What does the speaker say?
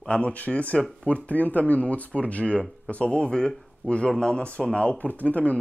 A notícia por 30 minutos por dia. Eu só vou ver o Jornal Nacional por 30 minutos.